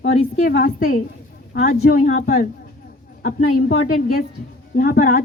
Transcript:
और इसके वास्ते आज जो यहाँ पर अपना इम्पोर्टेंट गेस्ट यहाँ पर आ।